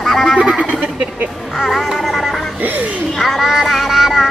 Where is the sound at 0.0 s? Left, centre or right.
Centre.